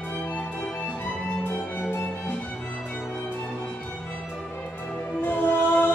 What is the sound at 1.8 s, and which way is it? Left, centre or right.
Music, left.